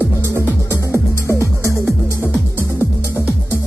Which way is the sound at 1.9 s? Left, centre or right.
Right.